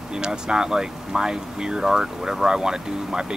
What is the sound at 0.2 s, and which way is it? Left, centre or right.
Speech, centre.